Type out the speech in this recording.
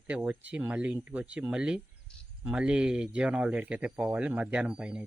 వచ్చి మళ్ళీ ఇంటికి వచ్చి మళ్ళీ జీవన వాళ్ళ దగ్గరికి అయితే పోవాలి మధ్యాహ్నం పైన.